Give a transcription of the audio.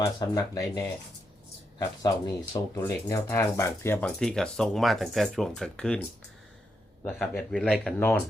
ว่าสำนักใดแน่ ครับเสาร์นี้ส่งตัวเลขแนวทางบางเทียบางที่ก็ส่งมาตั้งแต่ช่วงกลางคืน นะครับแอดวิไลกันนอน